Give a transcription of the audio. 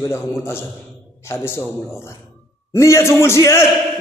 لهم الأجر، حبسهم العذر، نيتهم الجهاد.